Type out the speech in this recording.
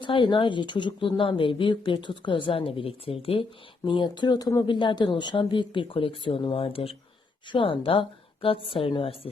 Aylin ayrıca çocukluğundan beri büyük bir tutku özenle biriktirdiği minyatür otomobillerden oluşan büyük bir koleksiyonu vardır. Şu anda Galatasaray Üniversitesi.